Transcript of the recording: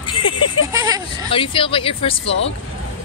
How do you feel about your first vlog?